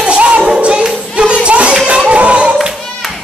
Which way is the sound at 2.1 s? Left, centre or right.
Right.